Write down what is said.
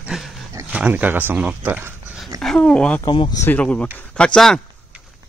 Ani kaka song nok ta. Wa kamo swi rok khakchang.